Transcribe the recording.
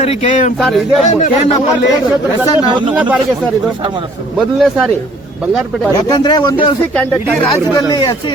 Sir, ಇದೇ KMF ಅಲ್ಲಿ ಮೊದಲನೇ ಬಾರಿಗೆ ಸರ್, ಇದು ಮೊದಲನೇ ಸಾರಿ ಬಂಗಾರಪೇಟೆ. ಯಾಕಂದ್ರೆ ಒಂದು ಇಡೀ ರಾಜ್ಯದಲ್ಲಿ SC.